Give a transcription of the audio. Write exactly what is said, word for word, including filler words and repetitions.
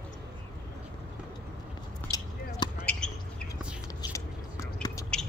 Yeah, we tried to.